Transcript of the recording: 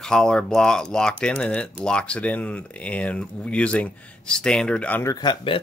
Collar locked in, and it locks it in using standard undercut bits.